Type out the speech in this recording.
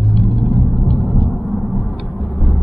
(no speech)